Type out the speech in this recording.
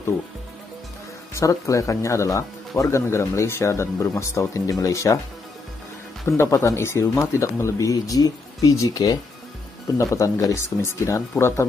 Syarat kelayakannya adalah warga negara Malaysia dan bermastautin di Malaysia. Pendapatan isi rumah tidak melebihi GPGK, pendapatan garis kemiskinan purata.